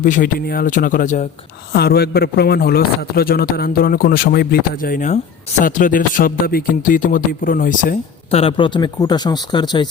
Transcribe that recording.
বিষয়টি নিয়ে আলোচনা করা যাক। আরও একবার প্রমাণ হলো, ছাত্র জনতার আন্দোলন কোনো সময় বৃথা যায় না। ছাত্রদের সব দাবি কিন্তু ইতিমধ্যেই পূরণ হয়েছে। তারা প্রথমে কোটা সংস্কার চাইছে।